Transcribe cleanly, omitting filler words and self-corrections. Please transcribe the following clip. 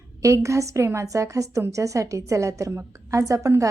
एक घास प्रेमाचा खास तुमच्यासाठी. चला तर मग आज आपण.